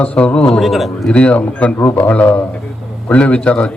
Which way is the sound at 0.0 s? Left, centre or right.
Left.